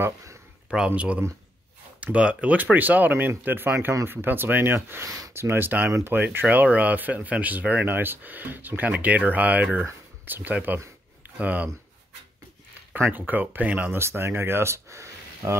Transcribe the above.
Problems with them. But it looks pretty solid. I mean, did fine coming from Pennsylvania. Some nice diamond plate trailer. Fit and finish is very nice. Some kind of gator hide or some type of crinkle coat paint on this thing, I guess.